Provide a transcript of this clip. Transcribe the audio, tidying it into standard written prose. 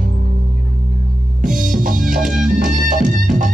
(no speech)